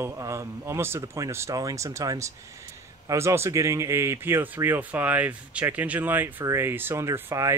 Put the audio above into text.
Almost to the point of stalling sometimes. I was also getting a P0305 check engine light for a cylinder 5